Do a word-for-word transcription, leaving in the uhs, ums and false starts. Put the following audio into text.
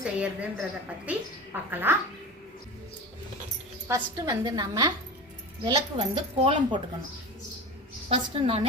செய்யறதுன்றதை பற்றி பார்க்கலாம். ஃபஸ்ட்டு வந்து நம்ம விளக்கு வந்து கோலம் போட்டுக்கணும். ஃபஸ்ட்டு நான்.